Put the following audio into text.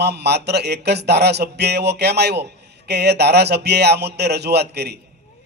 માત્ર એક જ ધારાસભ્ય એવો કેમ આવ્યો કે એ ધારાસભ્યએ આ મુદ્દે રજૂઆત કરી?